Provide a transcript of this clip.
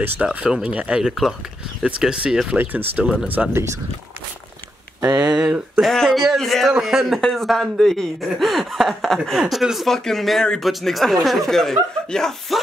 They start filming at 8 o'clock. Let's go see if Leighton's still in his undies. And he is still in his undies. Just fucking Mary bitch next door. She's going, yeah, fuck.